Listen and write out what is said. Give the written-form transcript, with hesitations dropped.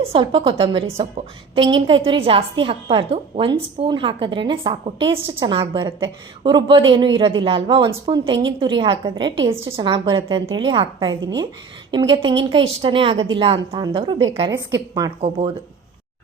ಸ್ವಲ್ಪ ಕೊತ್ತಂಬರಿ ಸೊಪ್ಪು. ತೆಂಗಿನಕಾಯಿ ತುರಿ ಜಾಸ್ತಿ ಹಾಕಬಾರ್ದು, ಒಂದು ಸ್ಪೂನ್ ಹಾಕಿದ್ರೇ ಸಾಕು, ಟೇಸ್ಟ್ ಚೆನ್ನಾಗಿ ಬರುತ್ತೆ. ರುಬ್ಬೋದೇನು ಇರೋದಿಲ್ಲ ಅಲ್ವಾ. ಒಂದು ಸ್ಪೂನ್ ತೆಂಗಿನ ತುರಿ ಹಾಕಿದ್ರೆ ಟೇಸ್ಟ್ ಚೆನ್ನಾಗಿ ಬರುತ್ತೆ ಅಂತೇಳಿ ಹಾಕ್ತಾಯಿದ್ದೀನಿ. ನಿಮಗೆ ತೆಂಗಿನಕಾಯಿ ಇಷ್ಟನೇ ಆಗೋದಿಲ್ಲ ಅಂತ ಅಂದವರು ಬೇಕಾದ್ರೆ ಸ್ಕಿಪ್ ಮಾಡ್ಕೋಬೋದು.